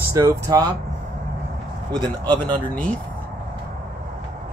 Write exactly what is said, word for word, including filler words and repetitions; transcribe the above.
Stove top with an oven underneath.